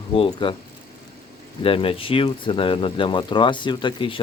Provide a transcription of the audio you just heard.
Голка для м'ячів, це, мабуть, для матрасів такий.